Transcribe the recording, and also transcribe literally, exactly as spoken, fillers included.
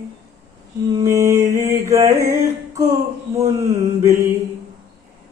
മിഴികൾക്കു മുൻപിൽ.